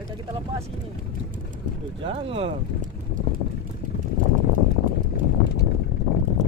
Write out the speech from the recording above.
Kita lepas ini. Eh, jangan.